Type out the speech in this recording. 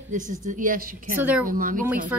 This is the, yes, you can. So there, when we first